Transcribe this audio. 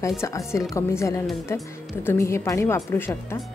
टाकायचं असेल कमी झाल्यानंतर तर तुम्ही हे पाणी वापरू शकता.